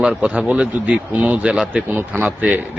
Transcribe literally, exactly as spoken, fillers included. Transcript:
কথা বলে যদি কোনো জেলাতে কোনো থানাতে।